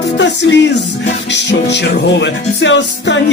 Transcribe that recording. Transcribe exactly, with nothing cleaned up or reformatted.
Та сліз, що вчергове це останнє.